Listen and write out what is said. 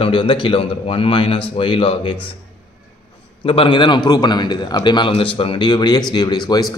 அப்படி வந்தால் கீழே வந்துடும் 1 minus y log x. இங்கே பாருங்கள், இதை நம்ம ப்ரூவ் பண்ண வேண்டியது. அப்படியே மேலே வந்துருச்சு பாருங்கள், dy by dx, dy by dx, y.